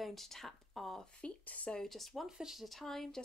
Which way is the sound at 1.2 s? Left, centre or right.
Centre.